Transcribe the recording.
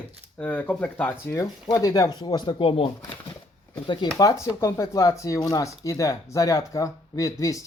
Комплектацією. От йде ось в такій пачці в комплектації у нас іде зарядка від 200.